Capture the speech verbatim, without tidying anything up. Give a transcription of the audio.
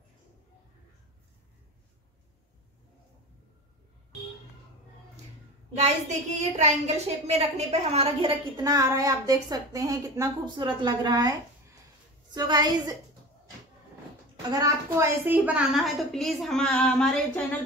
Guys देखिए ये triangle shape में रखने पे हमारा घेरा कितना आ रहा है, आप देख सकते हैं कितना खूबसूरत लग रहा है। सो गाइस अगर आपको ऐसे ही बनाना है तो प्लीज हम हमारे चैनल।